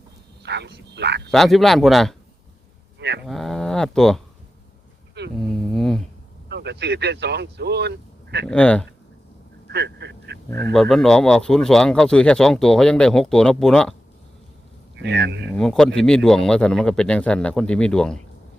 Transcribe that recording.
30 ล้าน 30 ล้านพุ่นน่ะ แม่น ตัว เขาก็ซื้อแต่ 20 เออบัดมันออก 02 เขาซื้อแค่สองตัวเขายังได้หกตัวเนาะปูเนาะ แม่น มันคนที่มีดวงว่าซั่นมันก็เป็นจังซั่นล่ะคนที่มีดวง